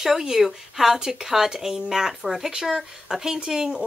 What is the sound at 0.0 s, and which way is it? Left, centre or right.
Speech, centre.